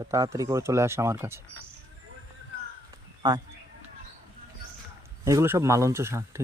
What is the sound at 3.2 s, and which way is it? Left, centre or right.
Speech, centre.